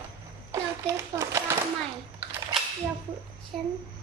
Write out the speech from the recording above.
เราซื้อปากกาใหม่ เราฝึกฉัน